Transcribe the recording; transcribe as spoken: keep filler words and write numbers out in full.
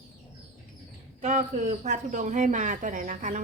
ก็คือพระธุดงค์ให้มาตัวไหนนะคะน้อง